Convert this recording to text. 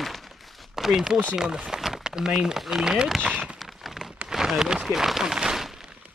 Reinforcing on the main leading edge. Let's get it pumped.